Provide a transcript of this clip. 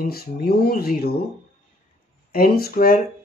Means mu 0 n square.